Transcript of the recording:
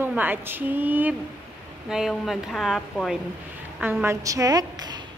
Ma-achieve ngayong maghapon. Ang mag-check.